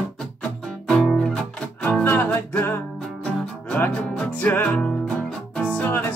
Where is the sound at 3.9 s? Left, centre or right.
Left.